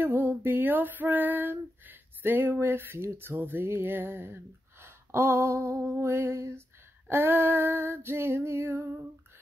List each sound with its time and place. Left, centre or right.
0.0 s female singing: right
3.2 s speech: right
7.1 s speech: right